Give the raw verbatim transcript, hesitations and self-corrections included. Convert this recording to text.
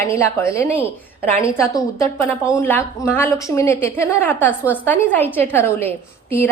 राणीला कळले नाही. राणीचा तो उद्धटपणा पाहून ला महालक्ष्मीने तेथे न राहता स्वस्थानी जायचे ठरवले. ती.